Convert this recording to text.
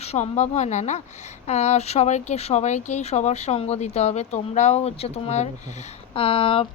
সম্ভব হয় না, না সবাইকেই সবার সঙ্গ দিতে হবে। তোমরাও হচ্ছে তোমার।